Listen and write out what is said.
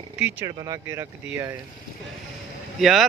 कीचड़ बना के रख दिया है यार।